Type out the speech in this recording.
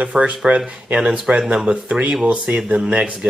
The first spread, and in spread number 3 we'll see the next